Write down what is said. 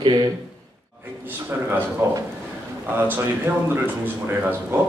120편을 가지고 저희 회원들을 중심으로 해가지고.